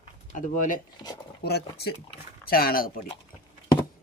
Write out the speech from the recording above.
അതുപോലെ കുറച്ച് ചാണകപ്പൊടി.